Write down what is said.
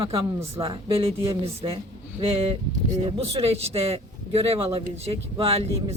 Kaymakamımızla, belediyemizle ve bu süreçte görev alabilecek valiliğimiz.